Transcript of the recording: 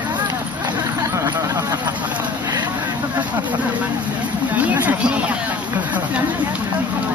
見えないね、やっぱり。